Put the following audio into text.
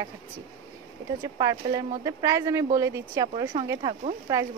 দেখাচ্ছি। এটা হচ্ছে পার্পেলের মধ্যে। প্রাইস আমি বলে দিচ্ছি, আপনার সঙ্গে থাকুন। প্রাইস।